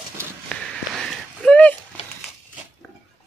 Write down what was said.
Ano ni?